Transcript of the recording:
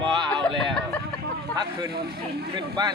บ่เอาแล้ว ถ้าขึ้นบ้าน